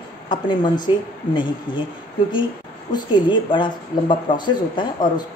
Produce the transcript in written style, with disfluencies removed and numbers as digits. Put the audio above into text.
अपने मन से नहीं की है, क्योंकि उसके लिए बड़ा लंबा प्रोसेस होता है और उस।